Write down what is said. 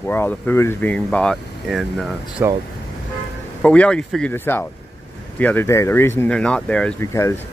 Where all the food is being bought and sold. But we already figured this out the other day. The reason they're not there is because